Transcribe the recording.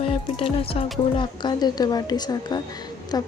भैया पिटेला सा गोल आकार देतोय वाटीसारखा. तर.